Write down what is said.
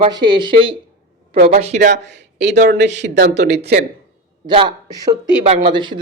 প্রবাসে এসেই প্রবাসীরা এই ধরনের সিদ্ধান্ত নিচ্ছেন, যা সত্যিই বাংলাদেশিদের।